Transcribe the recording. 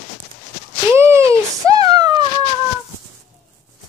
Peace.